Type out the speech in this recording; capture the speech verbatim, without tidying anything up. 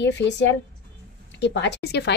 ये फेशियल के पाँच, इसके फाइव।